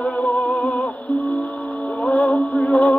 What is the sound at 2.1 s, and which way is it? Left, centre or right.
Music, centre.